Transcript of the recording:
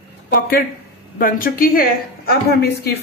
Pocket बन चुकी है। अब हम इसकी